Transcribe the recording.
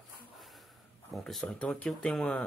Bom, pessoal, então aqui eu tenho uma